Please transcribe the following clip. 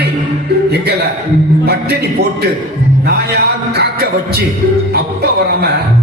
எங்களை பட்டினி போட்டு நாயா காக்க வச்சு அப்ப வராம.